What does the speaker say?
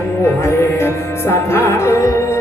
งไหว ศรัทธาเอ้